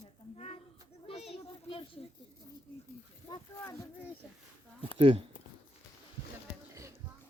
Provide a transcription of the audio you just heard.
Ух ти.